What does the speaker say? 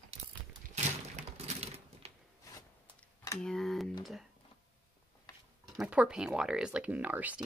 And my poor paint water is like nasty.